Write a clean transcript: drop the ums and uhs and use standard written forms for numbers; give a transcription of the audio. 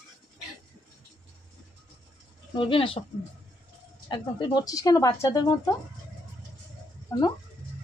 নড়বি না স্বপ্ন একদম। তুই নড়ছিস কেন বাচ্চাদের মতো? কেন?